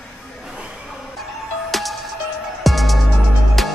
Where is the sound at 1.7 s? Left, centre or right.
Centre.